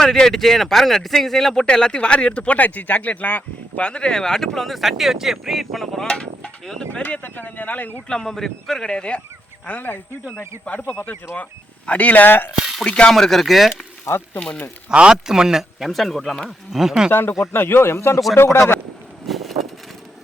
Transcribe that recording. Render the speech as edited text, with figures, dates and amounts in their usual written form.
Ready ஆயிடுச்சு. நான் பாருங்க, டிசைன் டிசைன்லாம் போட்டு எல்லாத்தையும் வாரி எடுத்து போட்டாச்சு சாக்லேட்லாம். இப்போ வந்துட்டு அடுப்பில் வந்து சட்டியை வச்சு ப்ரீ ஹீட் பண்ண போகிறோம். இது வந்து பெரிய தட்டை செஞ்சதுனால எங்கள் வீட்டில் அம்மா பெரிய குக்கர் கிடையாது. அதனால் அது தூக்கிட்டு வந்தாச்சு. இப்போ அடுப்பை பற்ற வச்சிருவோம். அடியில் பிடிக்காம இருக்கிறதுக்கு ஆத்து மண்ணு. ஆத்து மண்ணு. எம்சாண்ட் கொட்டலாமா? எம்சாண்டு கொட்டினா, ஐயோ, எம்சாண்டு கொட்டக்கூடாது.